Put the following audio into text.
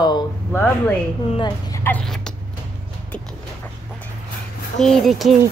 Lovely. Nice. Kitty, kitty.